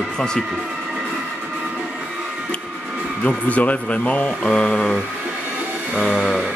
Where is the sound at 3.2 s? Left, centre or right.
Left.